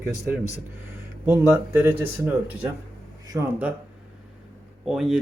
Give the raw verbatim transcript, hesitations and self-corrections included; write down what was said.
Gösterir misin? Bununla derecesini ölçeceğim. Şu anda on yedi.